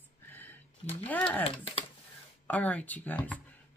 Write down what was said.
Yes. All right, you guys.